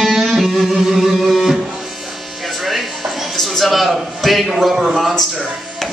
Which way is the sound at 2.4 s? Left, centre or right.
Centre.